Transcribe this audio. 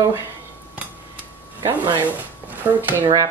Got my protein wrap.